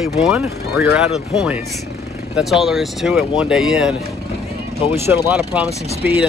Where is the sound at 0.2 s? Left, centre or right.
Centre.